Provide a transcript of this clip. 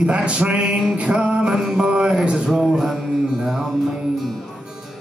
That train coming, boys, is rolling down Main.